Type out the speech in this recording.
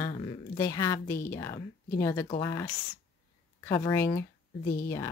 They have the, you know, the glass covering the